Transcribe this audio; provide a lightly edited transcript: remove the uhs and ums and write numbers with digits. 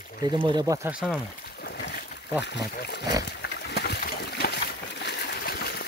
Dedim öyle batarsan ama batmadı.